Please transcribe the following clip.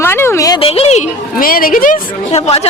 মানে মেয়ে দেখলি? মেয়ে দেখেছিস? হ্যাঁ, পছন্দ।